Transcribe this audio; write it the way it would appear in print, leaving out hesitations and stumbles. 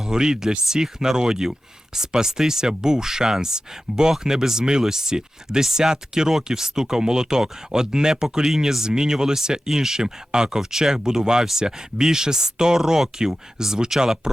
Горі для всіх народів. Спастися був шанс. Бог не без милості. Десятки років стукав молоток. Одне покоління змінювалося іншим, а ковчег будувався. Більше 100 років звучала.